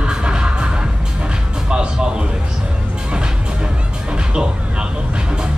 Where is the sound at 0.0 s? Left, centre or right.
Right.